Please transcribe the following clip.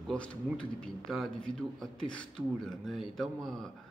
Gosto muito de pintar devido à textura, né? E dá uma